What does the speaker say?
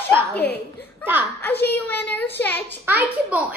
Cheguei. Tá. Achei um energético. Ai, que bom.